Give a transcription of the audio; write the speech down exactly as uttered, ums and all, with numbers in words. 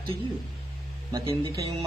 To you. Matindi kayong.